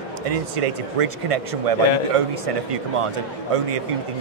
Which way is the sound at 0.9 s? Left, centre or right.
Right.